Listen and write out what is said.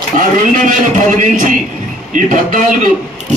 ఆ 2010 నుంచి ఈ 14.